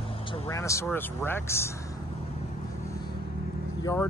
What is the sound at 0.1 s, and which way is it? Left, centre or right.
Speech, centre.